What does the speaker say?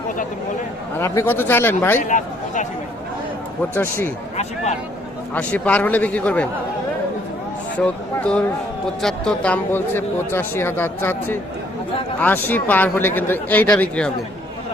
আর আপনি কত চাইলেন ভাই? 85। 80 পার হলে বিক্রি করবেন। 70-75 দাম বলছে, 85,000 চাচ্ছি, 80 পার হলে কিন্তু এইটা বিক্রি হবে।